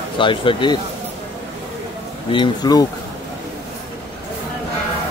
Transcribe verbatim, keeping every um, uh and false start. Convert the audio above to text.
Zeit vergeht. Wie im Flug.